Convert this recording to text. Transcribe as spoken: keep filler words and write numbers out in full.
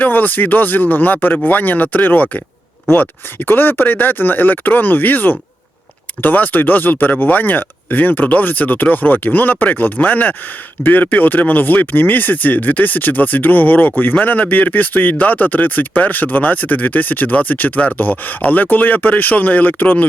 Отримували свій дозвіл на перебування на три роки. От. І коли ви перейдете на електронну візу, то у вас той дозвіл перебування, він продовжиться до трьох років. Ну, наприклад, в мене B R P отримано в липні місяці дві тисячі двадцять другого року, і в мене на B R P стоїть дата тридцять перше дванадцяте дві тисячі двадцять четвертого. Але коли я перейшов на електронну